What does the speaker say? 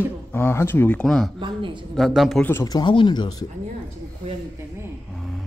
아, 한층 여기 있구나. 막내 지금. 난 벌써 접종하고 있는 줄 알았어요. 아니야, 지금 고양이 때문에.